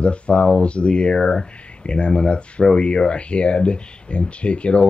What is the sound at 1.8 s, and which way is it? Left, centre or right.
Speech, left.